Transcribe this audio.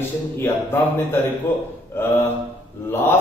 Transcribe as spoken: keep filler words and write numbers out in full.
ಈ ಹದಿನಾರನೇ ತಾರೀಕು ಲಾಸ್ಟ್.